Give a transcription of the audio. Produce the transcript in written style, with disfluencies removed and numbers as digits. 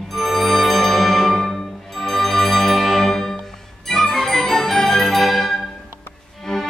(no speech)